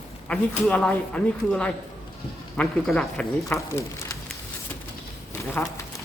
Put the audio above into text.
อันนี้คืออะไร อันนี้คืออะไร มันคือกระดาษแผ่นนี้ครับนี่ เห็นไหมครับ